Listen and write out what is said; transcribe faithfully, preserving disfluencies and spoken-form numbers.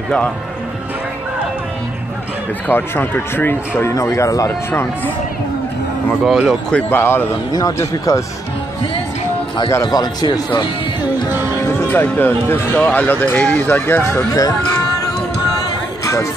Uh, it's called Trunk or Treat, so you know we got a lot of trunks. I'm gonna go a little quick by all of them, you know, just because I got to volunteer. So this is like the disco. I love the eighties, I guess. Okay. That's